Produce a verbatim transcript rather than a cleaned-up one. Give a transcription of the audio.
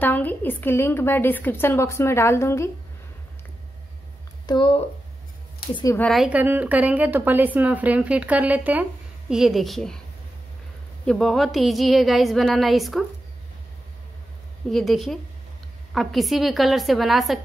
बताऊंगी, इसकी लिंक मैं डिस्क्रिप्शन बॉक्स में डाल दूंगी। तो इसकी भराई कर, करेंगे तो पहले इसमें फ्रेम फिट कर लेते हैं। ये देखिए, ये बहुत इजी है गाइस बनाना इसको। ये देखिए, आप किसी भी कलर से बना सकते।